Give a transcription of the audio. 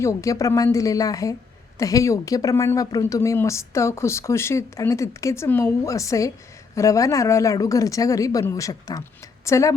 योग्य प्रमाण दिलेलं आहे. तर हे योग्य प्रमाण वापरून तुम्ही मस्त खुसखुशीत आणि तितकेच मऊ असे रवा नारळ लाडू घरच्या घरी बनवू शकता. चला.